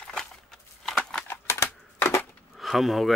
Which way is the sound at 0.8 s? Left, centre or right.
Centre.